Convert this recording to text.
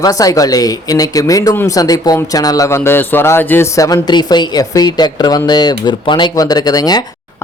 விவசாயிகளே, இன்னைக்கு மீண்டும் சந்திப்போம் சேனலில் வந்து ஸ்வராஜ் 735 FE tractor வந்து விற்பனைக்கு வந்திருக்குதுங்க.